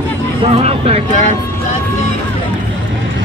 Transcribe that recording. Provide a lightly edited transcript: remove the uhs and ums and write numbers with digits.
Far off back there.